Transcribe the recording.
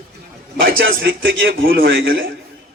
By chance লিখতে গিয়ে ভুল হয়ে গেলে।